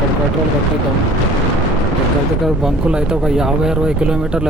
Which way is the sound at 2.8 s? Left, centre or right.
Right.